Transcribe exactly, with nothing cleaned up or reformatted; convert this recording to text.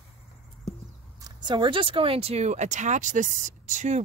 So we're just going to attach this tube.